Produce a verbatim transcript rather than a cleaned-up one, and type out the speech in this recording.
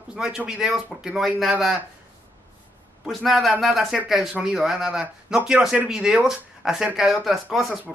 Pues no he hecho videos porque no hay nada, pues nada, nada acerca del sonido, ¿eh? Nada. No quiero hacer videos acerca de otras cosas.